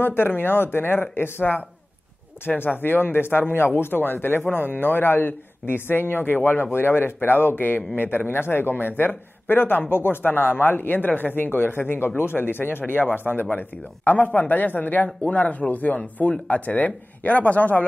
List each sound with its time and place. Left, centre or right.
0.0 s speech: left